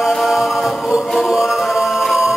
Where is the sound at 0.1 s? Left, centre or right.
Centre.